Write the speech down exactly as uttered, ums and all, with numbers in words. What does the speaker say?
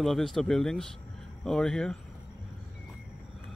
Chula Vista buildings over here.